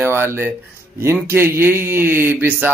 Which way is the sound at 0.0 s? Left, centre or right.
Right.